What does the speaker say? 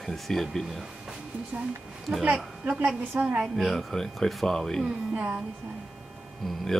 Can see a bit, yeah. This one. Look like this one, right? Yeah, correct. Quite far away. Yeah, this one. Yeah.